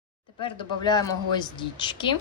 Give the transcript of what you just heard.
Тепер додаємо гвоздички.